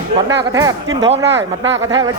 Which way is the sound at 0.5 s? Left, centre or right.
Centre.